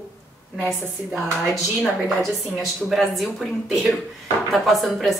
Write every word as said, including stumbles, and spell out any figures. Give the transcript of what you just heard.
nessa cidade. Na verdade, assim, acho que o Brasil por inteiro tá passando por essa